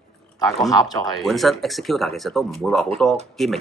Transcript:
但係個盒就係本身 Executor 其實都唔會話好多 gimmick。